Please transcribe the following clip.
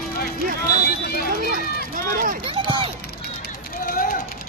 Нет, сразу забирай, забирай!